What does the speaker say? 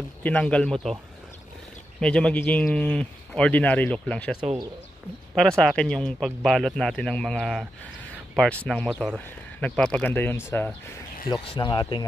Tinanggal mo to, medyo magiging ordinary look lang siya. So para sa akin, yung pagbalot natin ng mga parts ng motor, nagpapaganda yon sa looks ng ating.